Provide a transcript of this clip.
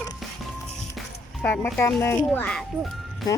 ผักมากำหนึ่ง ถั่วด้วย ฮะ